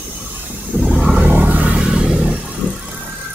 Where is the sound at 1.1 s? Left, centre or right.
Right.